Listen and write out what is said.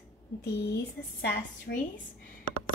These accessories.